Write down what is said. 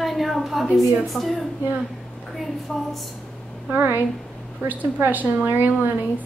I know, poppy seeds do. Yeah. Create a false. All right. First impression, Larry and Lenny's.